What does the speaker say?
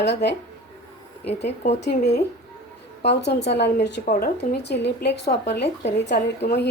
हळद आहे, येथे कोथिंबीर, पाव चमचा लाल मिरची पावडर. तुम्ही चिली फ्लेक्स वापरले तरी चालेल किंवा.